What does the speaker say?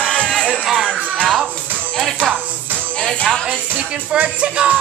And arms out and across and out and sneaking for a tickle.